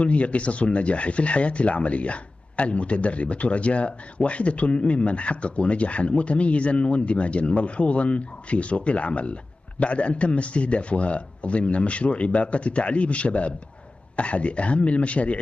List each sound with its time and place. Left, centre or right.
0.0 s speech: left